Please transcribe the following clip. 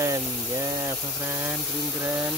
Yeah, friend, green, green.